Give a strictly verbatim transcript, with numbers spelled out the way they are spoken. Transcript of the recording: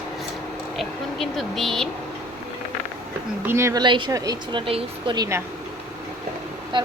এখন কিন্তু দিন, দিনের বেলা এইসব এই ছোলাটা ইউজ করি না। তার।